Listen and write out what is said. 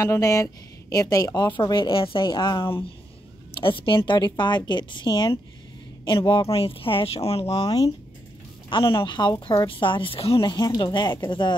Handle that if they offer it as a spend 35 get 10 in Walgreens Cash Online. I don't know how Curbside is going to handle that, because